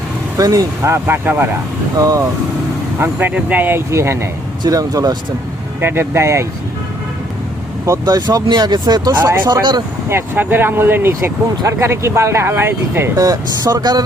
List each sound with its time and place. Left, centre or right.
0.3 s speech: right
0.9 s speech: right
2.0 s speech: right
3.0 s speech: right
4.6 s speech: right
5.8 s speech: right
8.0 s speech: right
9.1 s speech: right
9.5 s speech: right
10.1 s speech: right
13.1 s speech: right